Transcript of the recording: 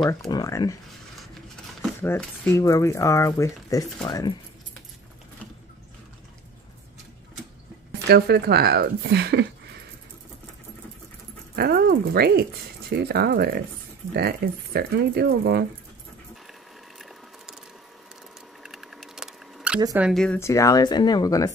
Work on. So let's see where we are with this one. Let's go for the clouds. Oh, great. $2. That is certainly doable. I'm just going to do the $2 and then we're going to